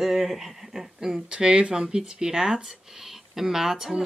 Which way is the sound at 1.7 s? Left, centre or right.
Right.